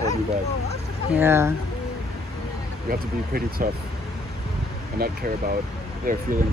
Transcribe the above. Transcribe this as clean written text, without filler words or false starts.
Hold me back. Yeah. You have to be pretty tough and not care about their feelings.